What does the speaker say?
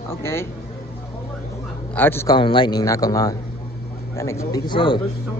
Okay. I just call him Lightning, not gonna lie. That nigga's big as hell.